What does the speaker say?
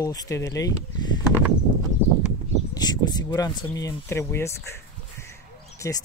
200 de lei și cu siguranță mie îmi trebuiesc chestii.